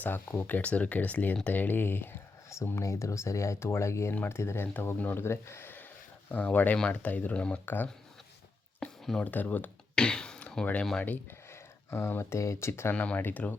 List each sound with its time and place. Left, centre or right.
0.0 s speech: left
2.5 s a sound: left
2.8 s speech: left
4.1 s speech: left
6.3 s speech: left
7.6 s speech: left
8.8 s a sound: centre
9.2 s speech: left
9.9 s throat clearing: centre
11.9 s speech: left
12.9 s speech: left